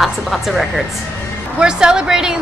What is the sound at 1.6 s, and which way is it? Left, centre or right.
Speech, centre.